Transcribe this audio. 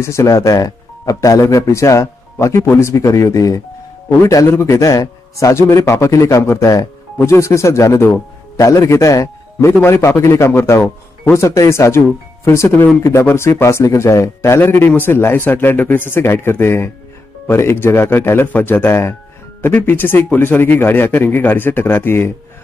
से चला जाता है। अब टायलर का पीछा वहाँ की पुलिस भी कर रही होती है। वो भी टायलर को कहता है, साजू मेरे पापा के लिए काम करता है, मुझे उसके साथ जाने दो। टायलर कहता है, मैं तुम्हारे पापा के लिए काम करता हूँ, हो सकता है ये साजू फिर से तुम्हें उन किडनैपर्स के पास लेकर जाए। टायलर की टीम उसे live satellite location से गाइड करते हैं, पर एक जगह का टायलर फंस जाता है। तभी पीछे से एक पुलिस वाले की गाड़ी आकर इनकी गाड़ी से टकराती है।